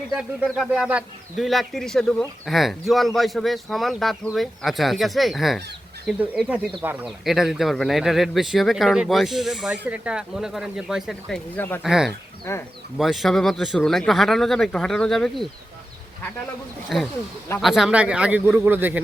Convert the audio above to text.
Litre দুধের গাবে আবার 2 লাখ 30-এ দেবো। জোয়ান বয়স হবে, সমান দাঁত হবে। ঠিক আছে? হ্যাঁ। কিন্তু এটা দিতে পারবো না। এটা দিতে পারবে না, এটা রেট বেশি হবে, কারণ বয়স এটা rate বেশি হবে, বয়সের একটা মনে করেন যে বয়সের একটা হিসাব আছে। হ্যাঁ। বয়স সবে মাত্র শুরু না। একটু হাঁটানো যাবে? একটু হাঁটানো যাবে কি? হাঁটানো বলতে একটু আচ্ছা, আমরা আগে গরুগুলো দেখে।